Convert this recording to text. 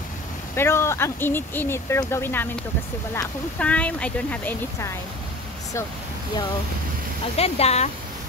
Pero ang init-init, pero gawin namin to kasi wala akong time. I don't have any time. So, yo, ang ganda.